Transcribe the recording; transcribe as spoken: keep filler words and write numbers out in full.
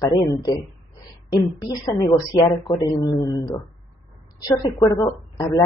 Transparente, empieza a negociar con el mundo. Yo recuerdo hablar.